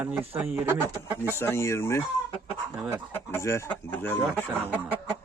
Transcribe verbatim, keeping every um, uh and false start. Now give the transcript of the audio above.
Nisan yirmi. Nisan yirmi. Evet. Güzel, güzel maşallah. dört tane bunlar.